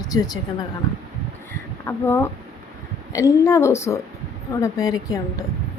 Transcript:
പറിച്ച് വെച്ചേക്കുന്നത് കാണാം. അപ്പോൾ എല്ലാ ദിവസവും അവിടെ പേരയ്ക്കയുണ്ട്.